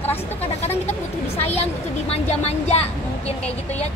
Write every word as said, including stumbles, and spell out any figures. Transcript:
Keras itu kadang-kadang kita butuh disayang, butuh dimanja-manja, mungkin kayak gitu ya.